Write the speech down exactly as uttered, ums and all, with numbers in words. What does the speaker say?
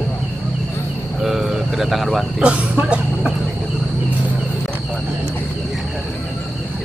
Eh, kedatangan Wanti.